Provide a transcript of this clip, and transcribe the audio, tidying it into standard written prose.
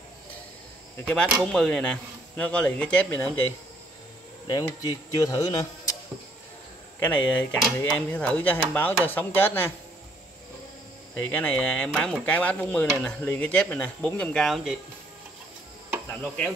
Thì cái bát 40 này nè, nó có liền cái chép này nè anh chị, để em chưa thử nữa. Cái này cần thì em sẽ thử cho em báo cho sống chết nè. Thì cái này em bán một cái bát 40 này nè, liền cái chép này nè, 400k anh chị. Làm lo kéo.